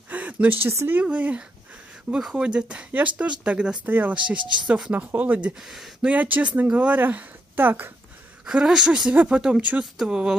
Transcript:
Но счастливые выходят. Я ж тоже тогда стояла 6 часов на холоде. Но я, честно говоря, так хорошо себя потом чувствовала.